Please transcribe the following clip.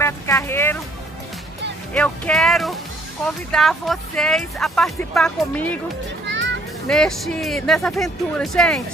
Beto Carrero. Eu quero convidar vocês a participar comigo nessa aventura, gente.